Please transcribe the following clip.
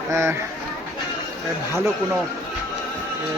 ভালো কোনো।